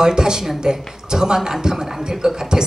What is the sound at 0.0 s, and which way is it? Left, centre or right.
A man's voice, centre.